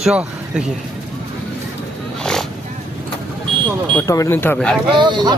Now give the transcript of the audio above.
চ দেখি, টমেটো নিতে হবে।